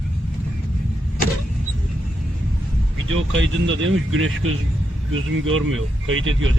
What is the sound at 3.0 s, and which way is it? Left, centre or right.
Speech, right.